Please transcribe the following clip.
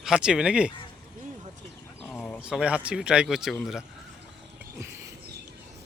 হাত চিবি নাকি? ও, সবাই হাত চিবি ট্রাই করছে বন্ধুরা।